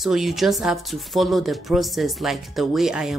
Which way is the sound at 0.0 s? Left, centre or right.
Centre.